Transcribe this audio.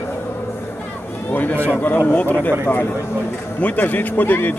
Bom, Emerson, agora um outro detalhe. Muita gente poderia